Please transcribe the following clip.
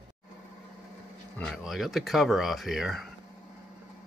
All right, well, I got the cover off here.